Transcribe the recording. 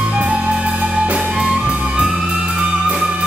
(no speech)